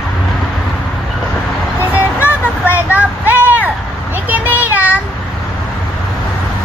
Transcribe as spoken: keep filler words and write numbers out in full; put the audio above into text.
This is not the friend of bear. You can meet him.